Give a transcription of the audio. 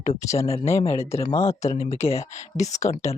YouTube channel name ಹೇಳಿದರೆ ಮಾತ್ರ ನಿಮಗೆ ಡಿಸ್ಕೌಂಟಲ್ಲಿ.